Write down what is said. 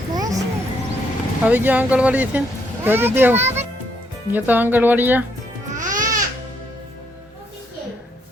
આવી ગયા આંગણવાડીથી કે હજી બે અહીંયા તો આંગણવાડીએ.